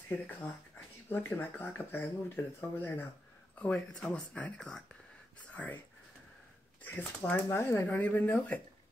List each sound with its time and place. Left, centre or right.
0.1 s speech: left
3.7 s speech: centre
4.6 s speech: centre
5.5 s speech: left
6.8 s speech: left
7.4 s speech: left
7.8 s speech: left